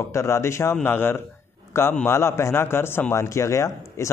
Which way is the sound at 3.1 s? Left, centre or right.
Left.